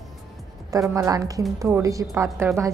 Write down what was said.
तर मला आणखीन थोडीशी पातळ भाजी.